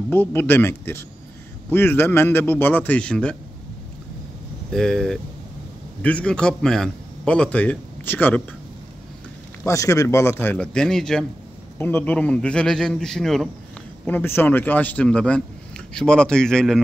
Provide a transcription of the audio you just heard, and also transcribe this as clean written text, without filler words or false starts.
Bu demektir. Bu yüzden ben de bu balata işinde düzgün kapmayan balatayı çıkarıp başka bir balatayla deneyeceğim. Bunda durumun düzeleceğini düşünüyorum. Bunu bir sonraki açtığımda ben şu balata yüzeylerini